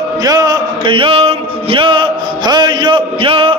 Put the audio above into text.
या कय्यूम या हय्यु या।